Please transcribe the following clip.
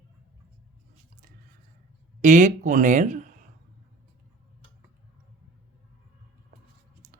এ কোণের।